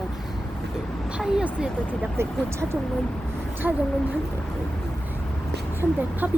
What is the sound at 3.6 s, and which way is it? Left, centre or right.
Speech, right.